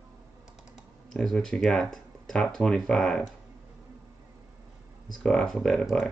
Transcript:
There's what you got. Top 25. Let's go alphabetical.